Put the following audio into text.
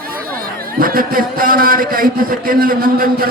మొదటి స్థానానికి 5 సెకండ్లు ముందంజ.